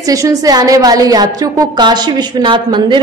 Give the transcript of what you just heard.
Station से आने वाले यात्रियों को काशी विश्वनाथ मंदिर।